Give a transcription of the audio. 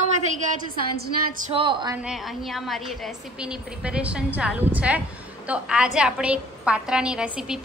થઈ ગયા છે સાંજના 6 અને અહીંયા મારી રેસીપીની પ્રિપેરેશન ચાલુ છે. તો આજે આપણે એક પાત્રાની રેસીપી.